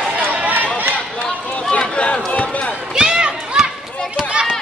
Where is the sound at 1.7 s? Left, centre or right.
Left.